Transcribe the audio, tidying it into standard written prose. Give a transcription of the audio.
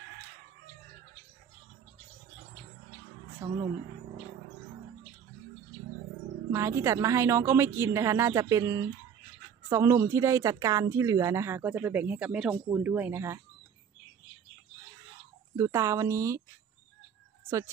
สองหนุ่ม ไม้ที่ตัดมาให้น้องก็ไม่กินนะคะ น่าจะเป็น สองหนุ่มที่ได้จัดการที่เหลือนะคะ ก็จะไปแบ่งให้กับแม่ทองคูณด้วยนะคะ ดูตาวันนี้ สด